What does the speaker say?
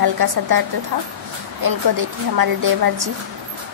हल्का सा दर्द था। इनको देखिए हमारे देवर जी।